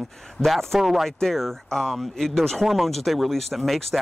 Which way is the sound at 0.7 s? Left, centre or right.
Centre.